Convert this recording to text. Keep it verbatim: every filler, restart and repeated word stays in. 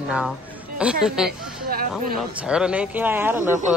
No. I don't know turtleneck. I ain't had enough of.